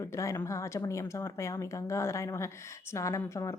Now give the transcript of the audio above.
రుద్రాయ నమః ఆచమనీయం సమర్పయామి. గంగాధరాయ నమః స్నానం.